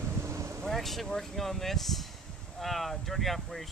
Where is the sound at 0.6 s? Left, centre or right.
Centre.